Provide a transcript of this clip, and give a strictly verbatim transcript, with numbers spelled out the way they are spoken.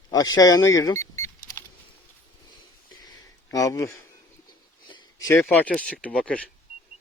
Aşağı yana girdim. Abi şey parçası çıktı, bakır.